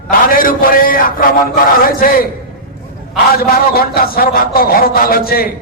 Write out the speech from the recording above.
তাদের উপরে আক্রমণ করা হয়েছে। আজ 12 ঘন্টা সর্বাত্মক হরতাল হচ্ছে।